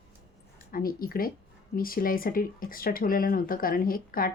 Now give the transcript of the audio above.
आणि इकडे मी शिलाईसाठी एक्स्ट्रा ठेवलेलं नव्हतं, कारण हे काठ.